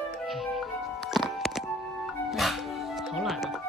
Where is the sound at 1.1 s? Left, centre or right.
Centre.